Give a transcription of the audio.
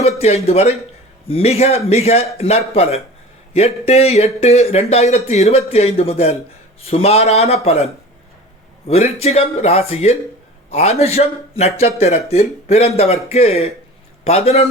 25 வரை மிக மிக நற்பலன். 8/8/2025 முதல் சுமாரான பலன். விருச்சிகம் ராசியில் அனுஷம் நட்சத்திரத்தில் பிறந்தவர்க்கு 11.